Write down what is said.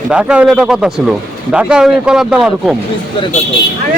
ঢাকা হইলে এটা কথা ছিল, ঢাকা হইলে কলার দাম আর কম। পিস করে কত?